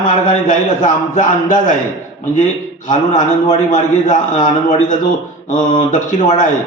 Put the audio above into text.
मार्गाने जाईल असा आमचा अंदाज आहे. म्हणजे खालून आनंदवाडी मार्गे आनंदवाडीचा जो दक्षिणवाडा आहे.